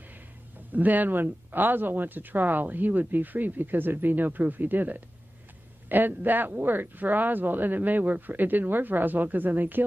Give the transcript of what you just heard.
Then when Oswald went to trial, he would be free because there'd be no proof he did it. And that worked for Oswald, and it may work for, it didn't work for Oswald because then they killed